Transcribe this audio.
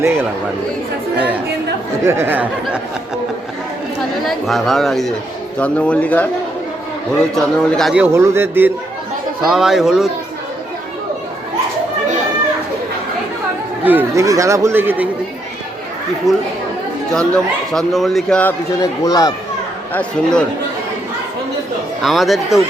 ভুলে গেলাম। হ্যাঁ, ভালো লাগছে। চন্দ্রমল্লিকা, হলুদ চন্দ্রমল্লিকা। আজকে হলুদের দিন, সবাই হলুদ। কি দেখি গাঁদা ফুল, দেখি দেখি দেখি কি ফুল। চন্দ্রমল্লিকা, পিছনে গোলাপ, হ্যাঁ সুন্দর। আমাদের তো।